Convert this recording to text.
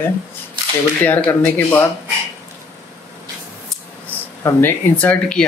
Table तैयार करने के बाद हमने इंसर्ट किया।